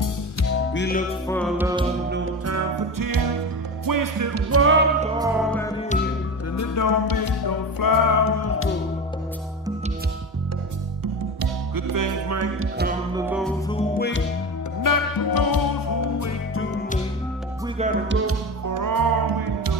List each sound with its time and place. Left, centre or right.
0.7 s music: left
1.2 s music: centre
2.0 s music: right
5.0 s music: centre
6.5 s music: left
11.7 s music: right
13.1 s music: centre
13.7 s music: left
14.8 s music: left
17.7 s music: centre
18.7 s music: right